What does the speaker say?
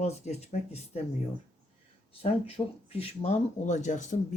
Vazgeçmek istemiyor. Sen çok pişman olacaksın.